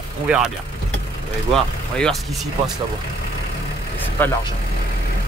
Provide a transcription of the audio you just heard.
On verra bien. On va aller voir ce qui s'y passe là-bas. Et c'est pas de l'argent.